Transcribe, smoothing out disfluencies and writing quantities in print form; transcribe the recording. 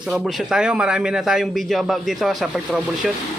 Troubleshoot tayo. Marami na tayong video about dito sa pag-troubleshoot.